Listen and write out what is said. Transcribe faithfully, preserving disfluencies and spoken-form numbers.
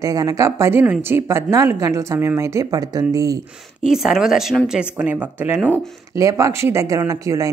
గనక పది నుంచి పద్నాలుగు గంటల సమయం అయితే పడుతుంది. ఈ సర్వదర్శనం చేసుకునే భక్తులను లేపాక్షి దగ్గర ఉన్న క్యూ లైన్.